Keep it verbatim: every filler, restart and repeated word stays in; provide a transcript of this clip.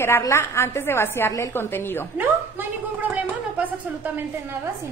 Refrigerarla antes de vaciarle el contenido. No, no hay ningún problema, no pasa absolutamente nada. Si